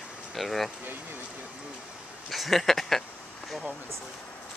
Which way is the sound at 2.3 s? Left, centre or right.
Centre.